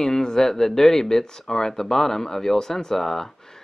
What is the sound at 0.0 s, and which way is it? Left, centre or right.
Speech, centre.